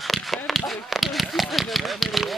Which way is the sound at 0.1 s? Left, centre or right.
Centre.